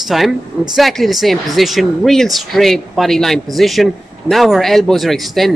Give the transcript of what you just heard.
Time, exactly the same position, real straight body line position. Now her elbows are extended.